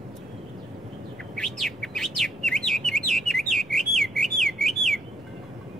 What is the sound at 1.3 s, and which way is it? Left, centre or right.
Chirp, centre.